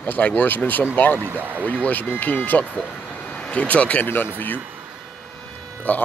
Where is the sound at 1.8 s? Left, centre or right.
Left.